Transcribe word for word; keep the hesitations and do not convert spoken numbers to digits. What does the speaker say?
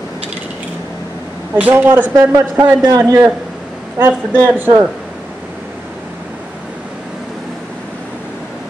I don't want to spend much time down here, that's for damn sure.